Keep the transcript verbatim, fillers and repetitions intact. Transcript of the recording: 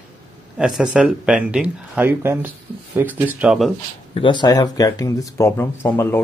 S S L pending. How you can fix this trouble? Because I have getting this problem from a lot.